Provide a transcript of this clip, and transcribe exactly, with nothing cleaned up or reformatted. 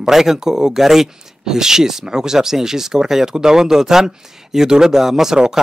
Maraykanka oo gaaray heshiis. Muxuu ku saabsan yahay heshiiska? Warka ayaad ku daawan doontaan. Iyo dowladda Masar oo ka.